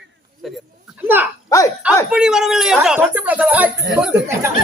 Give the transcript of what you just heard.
சரி. அம்மா, ஏய், அப்படி வரவில்லை என்றால் தொட்டு பேசாத, தொட்டு பேசாத.